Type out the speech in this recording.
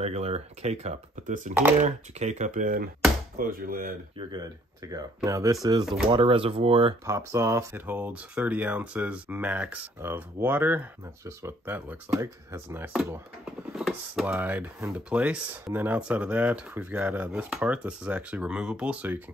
Regular K-cup. Put this in here, put your K-cup in, close your lid, you're good to go. Now this is the water reservoir, pops off. It holds 30 ounces max of water. That's just what that looks like. It has a nice little slide into place. And then outside of that, we've got this part. This is actually removable, so you can